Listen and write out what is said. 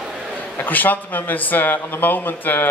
A chrysanthemum is on the moment.